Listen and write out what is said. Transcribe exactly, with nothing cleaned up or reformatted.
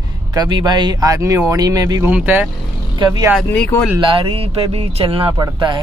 कभी भाई आदमी ओणी में भी घूमता है, कभी आदमी को लारी पे भी चलना पड़ता है।